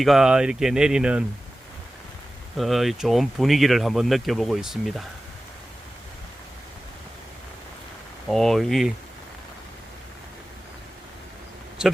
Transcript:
비가 이렇게 내리는 좋은 분위기를 한번 느껴보고 있습니다. 이.